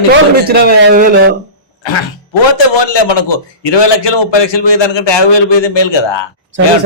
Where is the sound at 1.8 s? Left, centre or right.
Left.